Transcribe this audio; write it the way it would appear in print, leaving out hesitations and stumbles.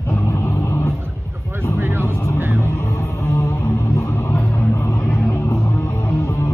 Da freue ich mich auszugehen.